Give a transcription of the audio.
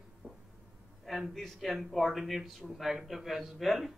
And this can coordinate through negative as well.